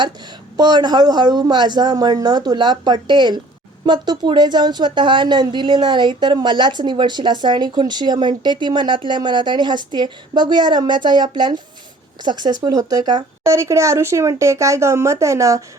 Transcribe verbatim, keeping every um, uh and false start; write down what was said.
पण हळूहळू माझं म्हणणं तुला पटेल, मग तू पुढे जाऊन स्वतः नंदिनीला नाही तर मलाच निवडशील असं. आणि खुशी म्हणते ती मनातल्या मनात आणि हसतीये. बघूया रम्याचा या प्लॅन सक्सेसफुल होतोय का. तर इकडे आरुषी म्हणते, काय गंमत आहे ना.